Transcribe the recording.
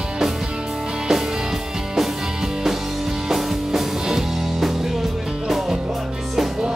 Bilo je leto 2002.